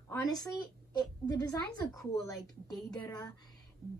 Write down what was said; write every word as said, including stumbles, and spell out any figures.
Honestly, it, the designs look cool, like Deidara.